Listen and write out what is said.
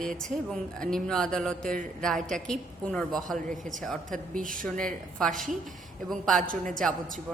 দিয়েছে এবং নিম্ন আদালতের রায়টাকেই পুনর্বহাল রেখেছে, অর্থাৎ 20 জনের ফাঁসি এবং 5 জনের যাবজ্জীবন।